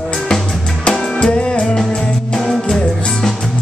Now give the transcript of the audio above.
Bearing gifts.